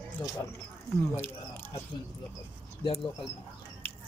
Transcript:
Local. Why husband local? They are local now.